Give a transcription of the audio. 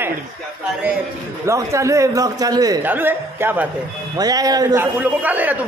Blog चालू है, blog चालू है. चालू है, क्या बात है. मजा आएगा. डाकू लोगों का ले रहा तुम?